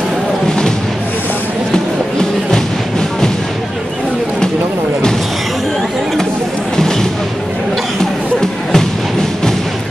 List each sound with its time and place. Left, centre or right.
1.7 s music: centre
8.0 s music: centre